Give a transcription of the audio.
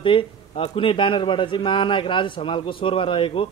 कुनै ब्यानरबाट चाहिँ महानायक राजेश हमालको स्वरमा रहेको।